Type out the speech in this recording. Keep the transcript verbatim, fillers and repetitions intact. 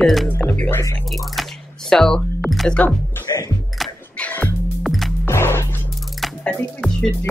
Because it's gonna be really slinky. So let's go. I think we should do.